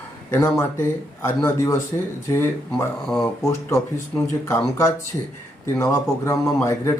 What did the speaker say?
એના માટે આજના દિવસે જે પોસ્ટ ઓફિસનું જે કામકાજ છે તે નવા પ્રોગ્રામમાં માઇગ્રેટ.